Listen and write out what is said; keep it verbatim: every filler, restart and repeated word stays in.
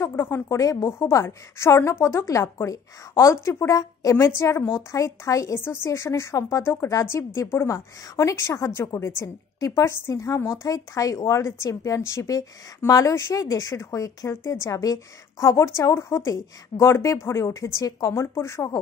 অংশগ্রহণ করে বহুবার স্বর্ণপদক লাভ করে। অল ত্রিপুরা এমেচার মোথাই থাই অ্যাসোসিয়েশনের সম্পাদক রাজীব দেববর্মা অনেক সাহায্য করেছেন। কৃপাস সিনহা মোথাই থাই ওয়ার্ল্ড চ্যাম্পিয়নশিপে মালয়েশিয়ায় দেশের হয়ে খেলতে যাবে খবর চাউর হতে গর্বে ভরে উঠেছে কমলপুর সহ।